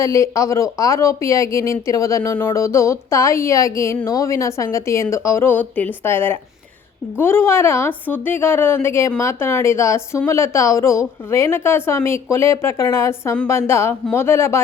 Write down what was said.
ಅವರು ಆರೋಪಿಯಾಗಿ ನಿಂತಿರುವುದನ್ನು ನೋಡುವುದು ತಾಯಿಯಾಗಿ ನೋವಿನ ಸಂಗತಿ ಎಂದು ಅವರು ತಿಳಿಸ್ತಾ ಇದ್ದಾರೆ. ಗುರುವಾರ ಸುದ್ದಿಗಾರರೊಂದಿಗೆ ಮಾತನಾಡಿದ ಸುಮಲತಾ ಅವರು, ರೇಣುಕಾಸ್ವಾಮಿ ಕೊಲೆ ಪ್ರಕರಣ ಸಂಬಂಧ ಮೊದಲ ಬಾರಿ.